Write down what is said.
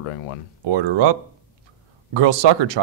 Ordering one. Order up. Girls soccer.